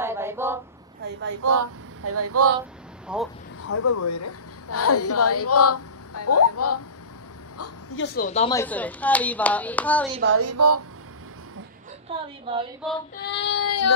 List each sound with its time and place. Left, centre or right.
0.0 s a sound: centre
1.3 s speech: right
3.1 s speech: centre
3.6 s a woman's voice: left
8.0 s speech: left
8.5 s speech: centre
10.2 s speech: right
12.1 s a woman's voice: centre
13.2 s child singing: left
13.7 s a woman's voice: left